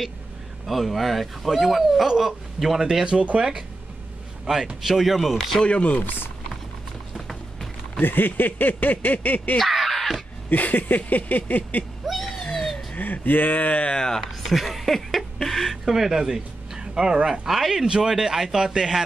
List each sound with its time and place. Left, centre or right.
0.7 s a man's voice: centre
3.1 s speech: right
4.5 s speech: right
4.8 s speech: centre
5.6 s speech: left
8.0 s speech: left
9.6 s crow: centre
10.5 s speech: left
12.0 s cat: centre
12.9 s speech: left
13.9 s speech: centre
14.5 s a man's voice: centre
17.8 s a man's voice: centre